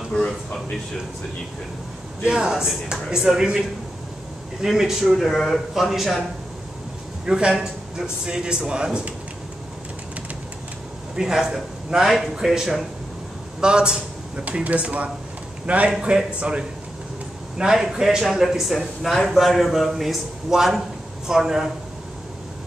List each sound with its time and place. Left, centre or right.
2.2 s a man's voice: centre
7.2 s a man's voice: centre
11.1 s a man's voice: centre
13.6 s a man's voice: centre
17.6 s a man's voice: centre